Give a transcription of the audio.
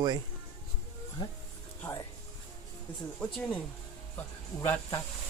Way. What? Hi. This is, what's your name? Urata.